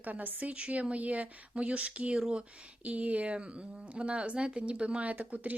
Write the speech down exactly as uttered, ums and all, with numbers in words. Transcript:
Яка насичує моє, мою шкіру, і вона, знаєте, ніби має таку трішки.